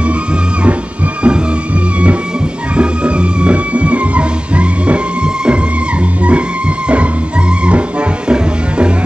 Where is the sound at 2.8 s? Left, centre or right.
Right.